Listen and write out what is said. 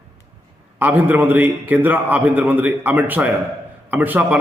കേന്ദ്ര ആഭ്യന്തരമന്ത്രി അമിത്ഷായാണ്. അമിത്ഷാ പല